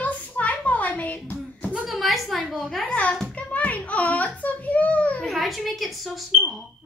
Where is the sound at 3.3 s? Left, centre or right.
Centre.